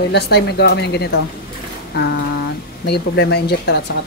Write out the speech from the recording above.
Last time nagawa kami ng ganito, naging problema injector at saka.